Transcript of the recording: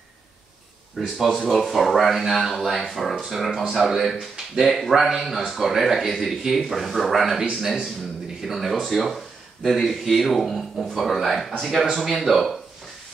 Responsible for running an online forum. Soy responsable de running, no es correr, aquí es dirigir. Por ejemplo, run a business, dirigir un negocio, de dirigir un foro online. Así que resumiendo,